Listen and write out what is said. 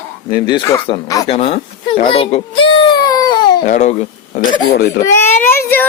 నేను తీసుకొస్తాను, ఓకేనా? ఏడవకు, ఏడవకు, అది ఎక్కకూడదు ఇట్లా. వేరే.